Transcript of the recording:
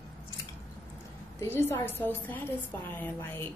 They just are so satisfying. Like,